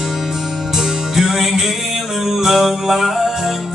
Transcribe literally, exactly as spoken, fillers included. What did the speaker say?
Doing a little love like.